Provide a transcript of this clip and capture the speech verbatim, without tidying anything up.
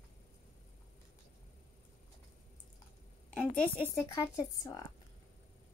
And this is the cotton swab.